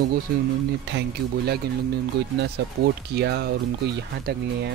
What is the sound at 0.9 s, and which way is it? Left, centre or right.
Speech, right.